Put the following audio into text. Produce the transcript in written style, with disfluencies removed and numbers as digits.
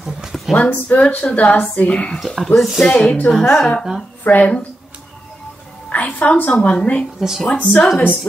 One spiritual dasi will say to her friend, "I found someone, what service